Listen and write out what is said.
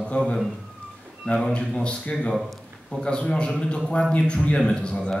Naukowym, na rondzie Dmowskiego, pokazują, że my dokładnie czujemy to zadanie.